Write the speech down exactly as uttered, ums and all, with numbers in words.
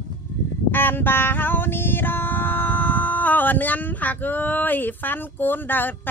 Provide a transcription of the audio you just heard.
อันบ่าเฮานี่รอเนื้อนหักเอ้ยฟันกูนเดิด.